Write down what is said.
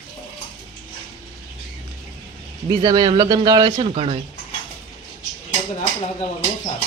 બીજા મહિનામાં લગ્ન ગાળો છે ને ઘણાય. લગ્ન આપણા હગામાં ઓછા.